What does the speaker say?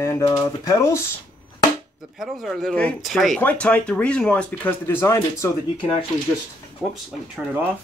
And the pedals. The pedals are a little tight. They're quite tight. The reason why is because they designed it so that you can actually just, whoops, let me turn it off.